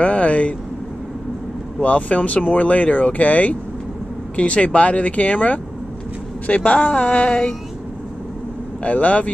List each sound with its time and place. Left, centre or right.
0.0 s vehicle: left
1.8 s speech: left
8.8 s speech: left